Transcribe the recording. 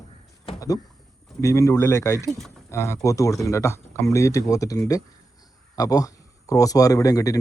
അതും ബീമിന്റെ ഉള്ളിലേക്കായിട്ട് കോത്ത് കൊടുത്തിട്ടുണ്ട് കേട്ടോ. കംപ്ലീറ്റ് കോത്തിട്ടുണ്ട്. അപ്പോൾ ക്രോസ് ബാർ ഇവിടെയും കെട്ടിയിട്ടുണ്ട്.